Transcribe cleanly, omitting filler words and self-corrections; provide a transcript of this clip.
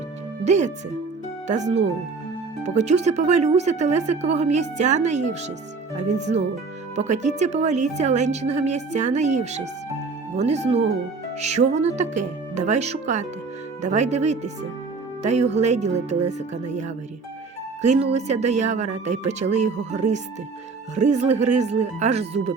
Де це? Та знову: Покочуся, повалюся, телесикового м'ясця наївшись. А він знову: Покотіться, поваліться, оленчиного м'ясця наївшись. Вони знову: Що воно таке? Давай шукати, давай дивитися. Та й угледіли Телесика на яворі. Кинулися до явора та й почали його гризти. Гризли, гризли, аж зуби.